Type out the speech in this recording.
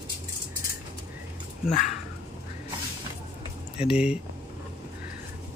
Nah, jadi.